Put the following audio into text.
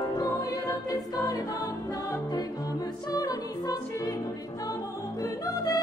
今夜だって疲れたんだってがむしゃらに差し伸べた僕の手。